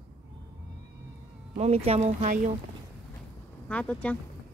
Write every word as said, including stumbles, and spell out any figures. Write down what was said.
もみちゃんもおはよう。ハートちゃん。